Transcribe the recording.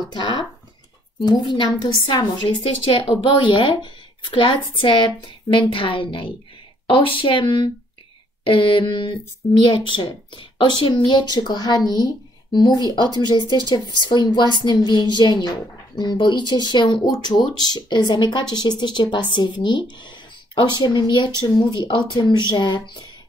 Mówi nam to samo, że jesteście oboje w klatce mentalnej. 8 mieczy. 8 mieczy, kochani, mówi o tym, że jesteście w swoim własnym więzieniu. Boicie się uczuć, zamykacie się, jesteście pasywni. 8 mieczy mówi o tym, że